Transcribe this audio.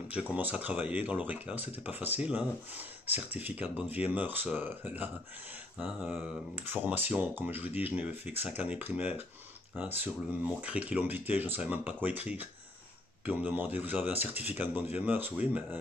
J'ai commencé à travailler dans l'Horeca, c'était pas facile, hein. Certificat de bonne vie et mœurs, là, hein, formation, comme je vous dis, je n'ai fait que 5 années primaires, hein, sur mon curriculum vitae, je ne savais même pas quoi écrire. Puis on me demandait, vous avez un certificat de bonne vie et mœurs? Oui, mais